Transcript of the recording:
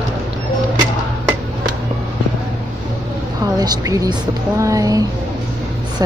Polished Beauty Supply.